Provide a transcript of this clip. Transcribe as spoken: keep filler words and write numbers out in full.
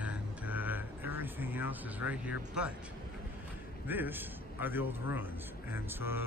And uh, everything else is right here, but this are the old ruins. And so